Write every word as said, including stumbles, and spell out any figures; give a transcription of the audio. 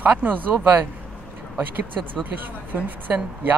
Frag nur so, weil euch gibt's jetzt wirklich fünfzehn Jahre.